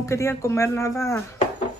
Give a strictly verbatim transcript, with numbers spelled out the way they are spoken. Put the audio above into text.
No quería comer nada.